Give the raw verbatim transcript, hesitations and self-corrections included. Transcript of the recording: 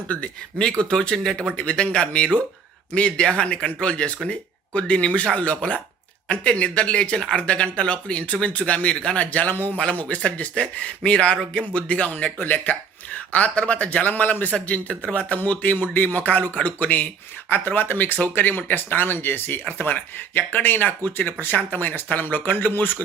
ఉంటుంది. మీకు తోచిండేటువంటి విధంగా మీరు మీ దేహాన్ని కంట్రోల్ చేసుకుని కొద్ది నిమిషాల లోపల, అంటే నిద్ర లేచిన అర్ధ గంట లోపల ఇంచుమించుగా మీరు కానీ జలము మలము విసర్జిస్తే మీరు ఆరోగ్యం బుద్ధిగా ఉన్నట్టు లెక్క. ఆ తర్వాత జలం మలం విసర్జించిన తర్వాత మూతి ముడ్డి ముఖాలు కడుక్కొని, ఆ తర్వాత మీకు సౌకర్యం ఉంటే స్నానం చేసి, అర్థమైన ఎక్కడైనా కూర్చుని ప్రశాంతమైన స్థలంలో కండ్లు మూసుకుని.